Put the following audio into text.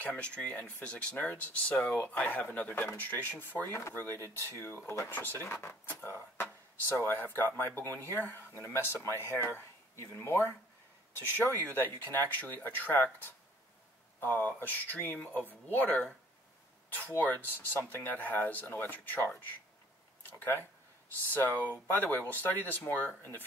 Chemistry and physics nerds. So I have another demonstration for you related to electricity. So I have got my balloon here. I'm going to mess up my hair even more to show you that you can actually attract a stream of water towards something that has an electric charge. Okay? So, by the way, we'll study this more in the